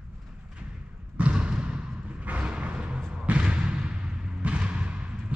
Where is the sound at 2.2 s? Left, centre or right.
Right.